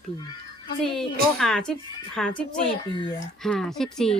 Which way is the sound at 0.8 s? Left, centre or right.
Centre.